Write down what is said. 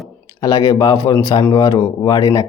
అలాగే బాపురం స్వామివారు వాడిన.